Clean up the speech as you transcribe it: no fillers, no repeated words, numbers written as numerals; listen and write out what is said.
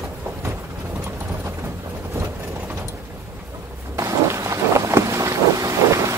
(no speech)